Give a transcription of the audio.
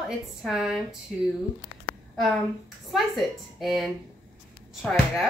It's time to slice it and try it out.